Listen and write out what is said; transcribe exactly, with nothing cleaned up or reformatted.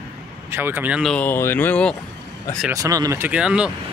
Ya voy caminando de nuevo hacia la zona donde me estoy quedando.